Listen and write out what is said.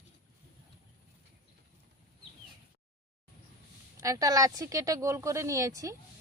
একটা লাচ্ছি কেটে গোল করে নিয়েছি।